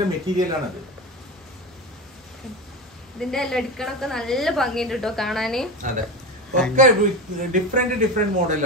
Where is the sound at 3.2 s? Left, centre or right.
Centre.